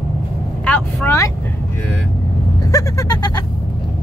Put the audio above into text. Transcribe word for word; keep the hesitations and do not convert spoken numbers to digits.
Out front? Yeah.